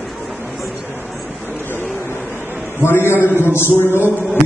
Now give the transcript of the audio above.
María del Consuelo.